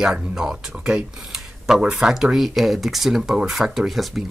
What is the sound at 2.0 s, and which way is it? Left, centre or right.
Speech, centre.